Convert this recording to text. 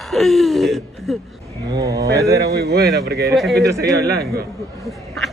No, esa era muy buena porque ese filtro se veía blanco.